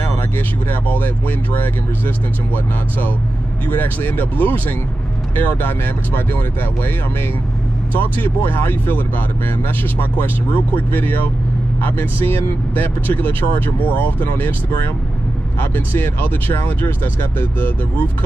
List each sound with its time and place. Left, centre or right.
0.7 s speech: left
7.9 s speech: left